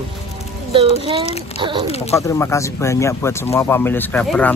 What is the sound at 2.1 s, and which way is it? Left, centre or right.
Speech, centre.